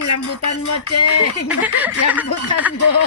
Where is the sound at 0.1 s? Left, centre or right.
Left.